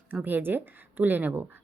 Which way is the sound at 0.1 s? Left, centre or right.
Right.